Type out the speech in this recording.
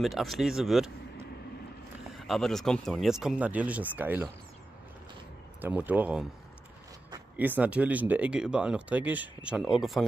Mit abschließen wird. Aber das kommt noch. Und jetzt kommt natürlich das Geile. Der Motorraum. Ist natürlich in der Ecke überall noch dreckig. Ich habe angefangen.